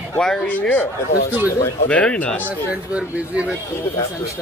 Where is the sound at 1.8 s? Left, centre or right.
Centre.